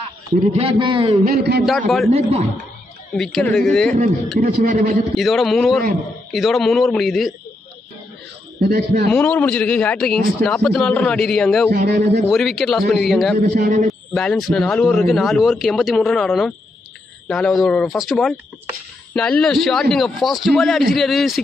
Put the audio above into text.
Dot ball, wicket எடுக்குது. இதோட 3 over முடியுது. 3 ஓவர் முடிச்சிருக்கு. ஹேட்ரிக் கிங்ஸ் 44 ரன் ஆடி இருக்காங்க. ஒரு விக்கெட் லாஸ் பண்ணியிருக்காங்க. பேலன்ஸ் 4 ஓவர் இருக்குது. 4 ஓவருக்கு 83 ரன் ஆடணும். நாலாவது ஓவரோட ஃபர்ஸ்ட் பால் நல்ல ஷாட்டுங்க. ஃபர்ஸ்ட் பாலே அடிச்சிருக்காரு.